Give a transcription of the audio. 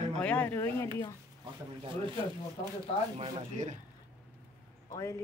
Olha a aranha ali, ó. Olha o tamanho da aranha. Uma armadeira. Olha ali.